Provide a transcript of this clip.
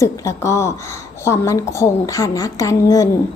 สึกแล้วก็ความมั่นคงฐานะการเงิน